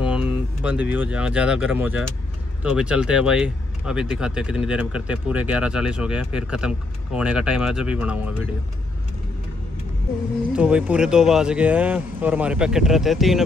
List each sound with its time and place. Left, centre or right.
0.0 s a sound: centre
0.8 s speech: centre
10.5 s speech: centre